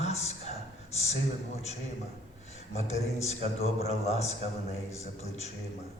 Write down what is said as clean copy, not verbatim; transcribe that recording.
Маска з сивими очима, материнська добра ласка в неї за плечима.